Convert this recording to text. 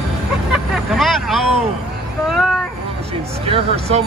Come on. Oh. 4. Machine scare her so